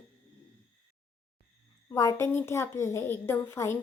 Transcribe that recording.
वाटण इथे आपल्याला एकदम फाईन.